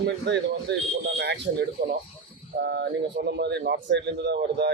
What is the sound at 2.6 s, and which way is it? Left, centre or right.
Speech, right.